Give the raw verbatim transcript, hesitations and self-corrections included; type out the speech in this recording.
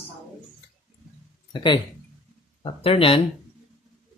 Okay. After nyan,